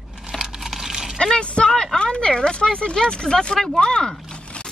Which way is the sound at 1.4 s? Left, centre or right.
Left.